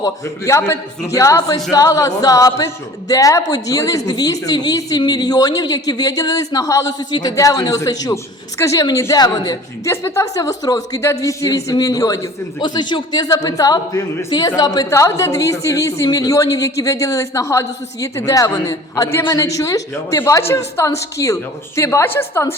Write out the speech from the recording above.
Ви прийшли зробити Я писала сюжет для ворога, чи запит, що? де поділись Давайте конструктивно 208 мільйонів, які виділились на галузь освіти. Де вони, Давайте з цим Осадчук? закінчимо. Скажи мені, де З чим вони? закінчимо? Ти спитався в Островській, де 208 мільйонів? Давайте з цим закінчимо. Осадчук, ти запитав? Конструктивно, ви Ти запитав, спеціально прийшли де знову 208 картинку мільйонів, які виділились на галузь освіти, Ви мене де вони? чуєте? Ви мене А ти мене чуєте? чуєш? Я вас Ти бачив чую. стан шкіл? Я вас чую. Ти бачив стан